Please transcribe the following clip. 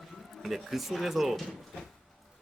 근데 그 속에서.